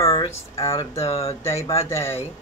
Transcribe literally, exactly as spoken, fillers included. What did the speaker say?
First, out of the Day by Day.